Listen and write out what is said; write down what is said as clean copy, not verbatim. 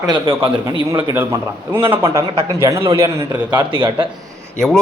போய் உட்காந்துருக்கான்னு இவங்களை கிண்டல் பண்ணுறாங்க. இவங்க என்ன பண்ணுறாங்க, டக்குன்னு ஜன்னல் வழியாக நின்றுட்டு இருக்க கார்த்திகாட்ட எவ்வளோ.